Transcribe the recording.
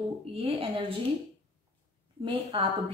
ये एनर्जी में आप।